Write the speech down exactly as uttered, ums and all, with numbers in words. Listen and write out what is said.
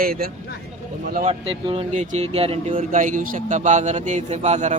इथं. तर मला वाटतंय पिळून घ्यायची, गॅरंटीवर गाय घेऊ शकता. बाजारात यायचं, बाजारात.